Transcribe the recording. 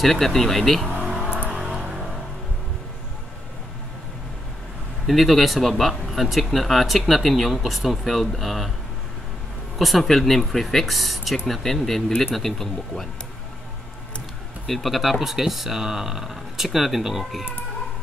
Select natin yung ID. Then dito guys sa baba, check natin yung custom field name prefix. Check natin, then delete natin tong book 1. Then pagkatapos guys, check na natin tong okay.